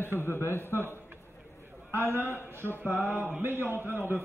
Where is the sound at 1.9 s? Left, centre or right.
Right.